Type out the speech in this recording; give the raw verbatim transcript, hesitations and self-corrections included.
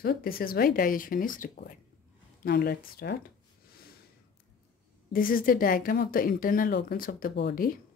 So this is why digestion is required. Now let's start. This is the diagram of the internal organs of the body.